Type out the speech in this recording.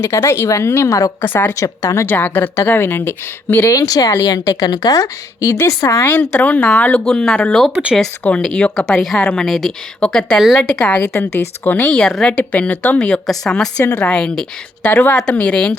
కదా, ఇవన్నీ మరొక్కసారి చెప్తాను, జాగ్రత్తగా వినండి. మీరేం చేయాలి అంటే కనుక ఇది సాయంత్రం 4:30 లోపు చేసుకోండి. ఈ యొక్క పరిహారం అనేది ఒక తెల్లటి కాగితం తీసుకొని ఎర్రటి పెన్నుతో మీ యొక్క సమస్యను రాయండి. తరువాత మీరేం